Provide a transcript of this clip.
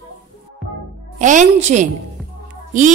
Engine.